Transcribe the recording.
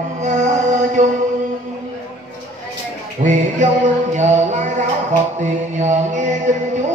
Chung. Nguyện vong linh nhờ lai giáo Phật tiền nhờ nghe kinh chú.